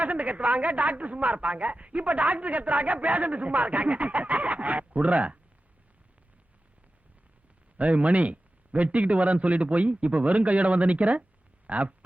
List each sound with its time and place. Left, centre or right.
0.0 s speech: right
7.8 s speech: right